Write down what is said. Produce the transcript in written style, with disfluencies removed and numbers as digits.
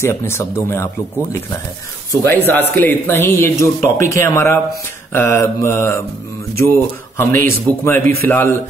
अपने शब्दों में आप लोग को लिखना है। सो गाइज आज के लिए इतना ही। ये जो टॉपिक है हमारा जो हमने इस बुक में अभी फिलहाल।